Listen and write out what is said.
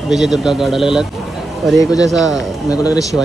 विजय दुर्गा गढ़ अलग अलग। और ये कुछ ऐसा मेरे को लग रहा है शिवाजी।